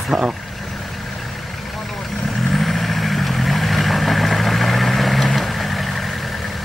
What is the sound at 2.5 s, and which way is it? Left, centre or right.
Vehicle, centre.